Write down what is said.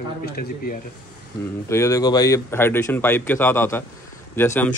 Piston से PR है। तो ये देखो भाई, ये हाइड्रेशन पाइप के साथ आता है। जैसे हम।